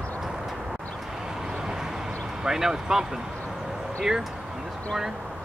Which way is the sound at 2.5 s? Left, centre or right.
Centre.